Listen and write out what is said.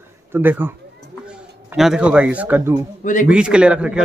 तो देखो यहाँ देखो गाइस, कद्दू बीज के लिए रख रखे।